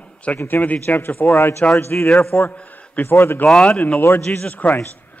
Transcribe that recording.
2 Timothy chapter 4, I charge thee therefore before the God and the Lord Jesus Christ,